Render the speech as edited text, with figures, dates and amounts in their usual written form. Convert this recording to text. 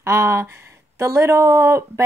The little